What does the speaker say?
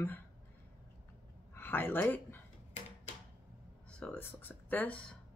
Highlight. So this looks like this.